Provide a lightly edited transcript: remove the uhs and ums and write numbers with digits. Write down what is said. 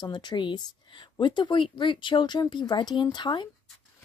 On the trees. Would the Root Children be ready in time?